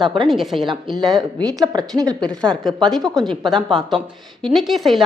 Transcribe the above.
கூட நீங்கள் செய்யலாம். இல்லை வீட்டில் பிரச்சனைகள் பெருசாக இருக்குது, பதிவை கொஞ்சம் இப்போ தான் பார்த்தோம், இன்றைக்கே செய்யலாம்.